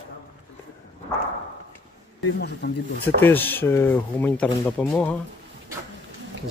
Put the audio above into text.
Можу там відео. Це теж гуманітарна допомога.